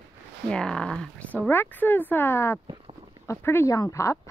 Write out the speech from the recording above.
Yeah, so Rex is a pretty young pup.